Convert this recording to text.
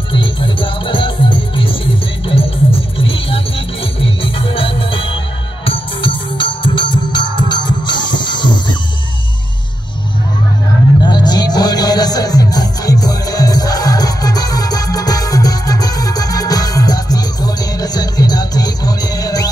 नाची पोळे रस नाची पोळे. नाची पोळे रस नाची पोळे.